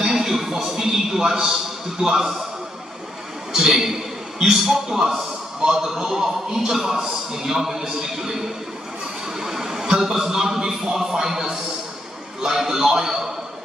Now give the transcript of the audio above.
Thank you for speaking to us today. You spoke to us about the role of each of us in your ministry today. Help us not to be fault finders like the lawyer.